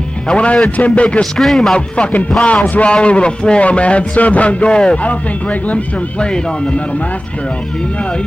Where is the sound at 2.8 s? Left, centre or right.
Left.